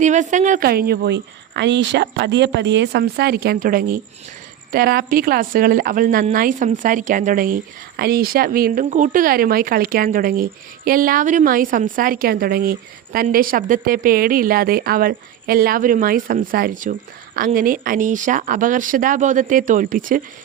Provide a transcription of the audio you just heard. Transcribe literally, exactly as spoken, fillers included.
ദിവസങ്ങൾ കഴിഞ്ഞുപോയി. അനീഷ പതിയെ പതിയെ സംസാരിക്കാൻ തുടങ്ങി. തെറാപ്പി ക്ലാസ്സുകളിൽ അവൾ നന്നായി സംസാരിക്കാൻ തുടങ്ങി. അനീഷ വീണ്ടും കൂട്ടുകാരുമായി കളിക്കാൻ തുടങ്ങി. എല്ലാവരുമായി സംസാരിക്കാൻ തുടങ്ങി. തന്റെ ശബ്ദത്തെ പേടിയില്ലാതെ അവൾ എല്ലാവരുമായി സംസാരിച്ചു. അങ്ങനെ അനീഷ അപകർഷതാബോധത്തെ തോൽപ്പിച്ച്.